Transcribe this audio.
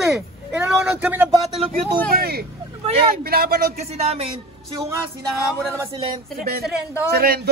Eh, nanonood kami ng Battle of YouTuber eh. Ano ba yan? Eh, pinapanood kasi namin, si Ungas, hinahamon na naman si Rendon. Si Rendon.